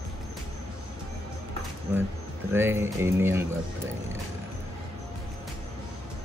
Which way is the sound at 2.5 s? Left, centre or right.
Centre.